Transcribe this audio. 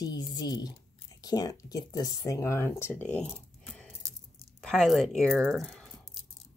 I can't get this thing on today. Pilot error.